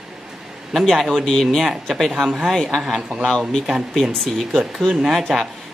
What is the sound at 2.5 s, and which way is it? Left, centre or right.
Speech, centre.